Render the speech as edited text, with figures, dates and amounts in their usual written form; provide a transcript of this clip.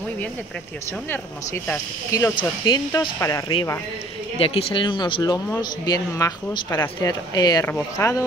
Muy bien de precio, son hermositas. Kilo 800 para arriba. De aquí salen unos lomos bien majos para hacer rebozado.